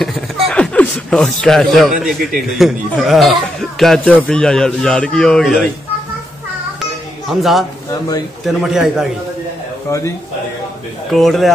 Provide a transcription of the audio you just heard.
او کیچپ۔ دی اگے ٹنڈ ہوئی ہوندی اے۔ ہاں، کیچپ ہی آ یار، کی ہو گیا؟ حمزہ۔ ہاں بھائی۔ تینوں مٹھیائی پے گئی۔ کاہدی؟ کوٹ لیا۔